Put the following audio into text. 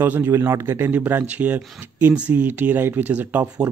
You will not get any branch here. In CET, right, which is a top 4.